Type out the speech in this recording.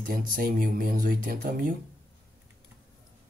100 mil menos 80 mil.